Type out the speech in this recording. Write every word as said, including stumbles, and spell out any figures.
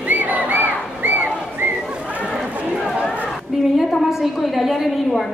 Bi mila eta hamaseiko irailaren hiruan.